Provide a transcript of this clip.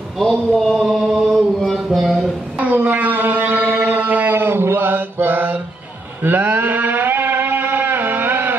Allahu Akbar. Allahu Akbar. La.